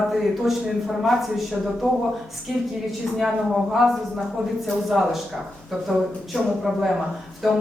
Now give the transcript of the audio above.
Точну інформацію щодо того, скільки вітчизняного газу знаходиться у залишках. Тобто, в чому проблема? В тому,